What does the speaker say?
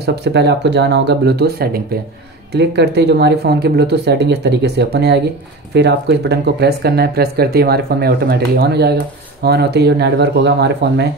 सबसे पहले आपको जाना होगा ब्लूटूथ सेटिंग पे। क्लिक करते ही जो हमारे फ़ोन की ब्लूटूथ सेटिंग इस तरीके से ओपन हो जाएगी। फिर आपको इस बटन को प्रेस करना है। प्रेस करते ही हमारे फ़ोन में ऑटोमेटिकली ऑन हो जाएगा। ऑन होते ही जो नेटवर्क होगा हमारे फ़ोन में।